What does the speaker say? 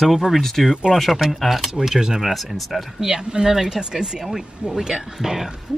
So we'll probably just do all our shopping at Waitrose and M&S instead. Yeah, and then maybe Tesco, see what we get. Yeah.